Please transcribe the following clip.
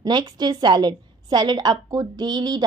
Next is salad. Salad आपको daily.